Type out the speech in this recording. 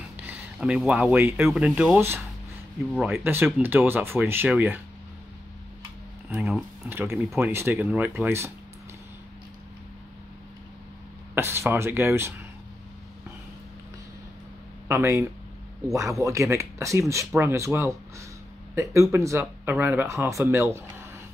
I mean, wowee, opening doors. You're right, let's open the doors up for you and show you. Hang on, I've got to get my pointy stick in the right place. That's as far as it goes. I mean, wow, what a gimmick. That's even sprung as well. It opens up around about half a mil.